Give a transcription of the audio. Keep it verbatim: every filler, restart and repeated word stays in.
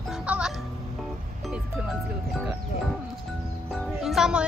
어머. 이제 그만 찍어도 될 것 같아요. 인사 한번.